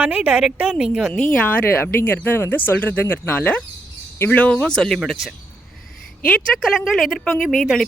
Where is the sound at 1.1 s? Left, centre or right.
Centre.